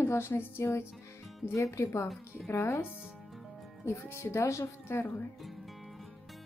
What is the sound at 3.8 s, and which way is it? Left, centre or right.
A woman's voice, left.